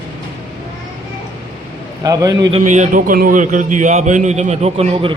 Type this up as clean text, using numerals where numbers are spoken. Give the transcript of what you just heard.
આ ભાઈનું તમે એ ટોકન વગર કરી દો, આ ભાઈનું તમે ટોકન વગર.